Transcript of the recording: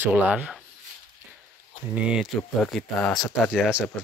Solar. Ini coba kita start ya, seperti.